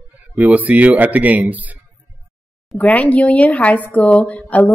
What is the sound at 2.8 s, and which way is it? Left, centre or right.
A woman's voice, left.